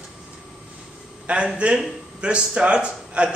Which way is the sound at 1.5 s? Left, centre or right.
Right.